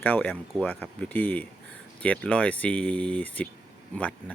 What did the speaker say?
9 แอมป์กว่าครับ อยู่ที่ 740 วัตต์นะ